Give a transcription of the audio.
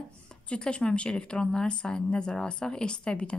Cütləşməmiş elektronların sayını nəzərə alsaq, S-də bir dənə.